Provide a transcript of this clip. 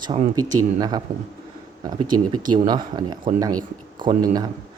ช่องพี่จินนะครับผม พี่จินกับพี่กิวเนาะอันเนี้ยคนดังอีกคนหนึ่งนะครับ